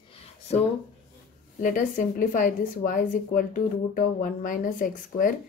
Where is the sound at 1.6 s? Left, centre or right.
Left.